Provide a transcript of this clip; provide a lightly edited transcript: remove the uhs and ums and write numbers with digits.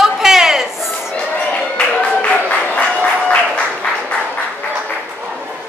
Lopez.